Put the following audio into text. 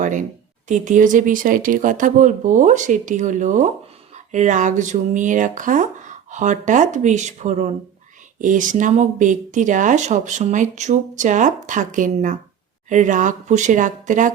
করেন। তৃতীয় যে বিষয়টির কথা বলবো সেটি হলো রাগ জমিয়ে রাখা, হঠাৎ বিস্ফোরণ। এস নামক ব্যক্তিরা সবসময় চুপচাপ থাকেন না। রাগ পুষে রাখতে রাখতে।